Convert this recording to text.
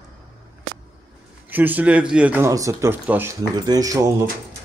Kürsülü evdir, yerdən hardasa 4 daş hündürdə inşa olunub.